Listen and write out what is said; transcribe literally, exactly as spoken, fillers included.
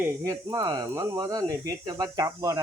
เฮ็ดมามันบ่ทันได้ผิดแต่ว่าจับบ่ได้